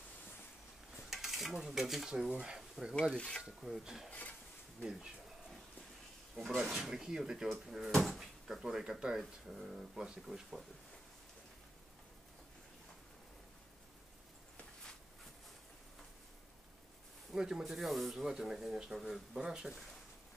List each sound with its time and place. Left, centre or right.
1.1 s stir: centre
2.0 s speech: centre
3.2 s filing: centre
3.4 s speech: centre
4.1 s a sound: left
6.6 s speech: centre
7.9 s filing: centre
8.2 s speech: centre
17.3 s speech: centre